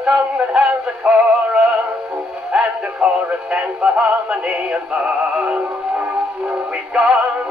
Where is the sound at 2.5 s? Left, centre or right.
Centre.